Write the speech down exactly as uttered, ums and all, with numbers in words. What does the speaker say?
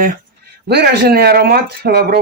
Виражений аромат лаврового.